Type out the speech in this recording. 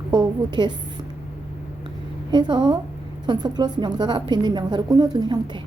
of gas 해서 전치사 플러스 명사가 앞에 있는 명사를 꾸며주는 형태.